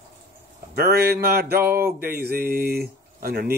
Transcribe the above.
I buried my dog Daisy underneath.